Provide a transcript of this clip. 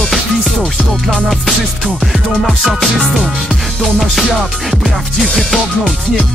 Krwistość to dla nas wszystko, to nasza czystość, to nasz świat, prawdziwy pogląd. Nie.